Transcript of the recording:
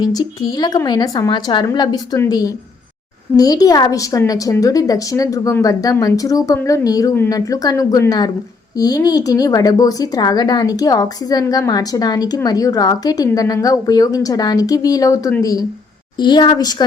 గురించి కీలకమైన సమాచారం లభిస్తుంది. నీటి ఆవిష్కరణ. చంద్రుడి దక్షిణ ధ్రువం వద్ద మంచు రూపంలో నీరు ఉన్నట్లు కనుగొన్నారు. ఈ నీటిని వడబోసి త్రాగడానికి, ఆక్సిజన్గా మార్చడానికి మరియు రాకెట్ ఇంధనంగా ఉపయోగించడానికి వీలవుతుంది. ఈ ఆవిష్కరణ.